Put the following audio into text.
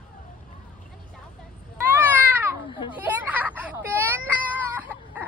啊！停了，停了。